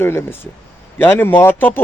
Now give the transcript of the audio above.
Söylemesi. Yani muhatap.